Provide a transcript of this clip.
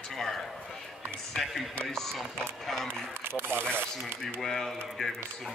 In second place, Sompal Kami bowled excellently well and gave us some